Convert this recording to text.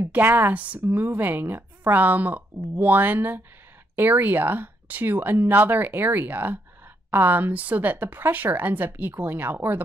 Gas moving from one area to another area so that the pressure ends up equaling out, or the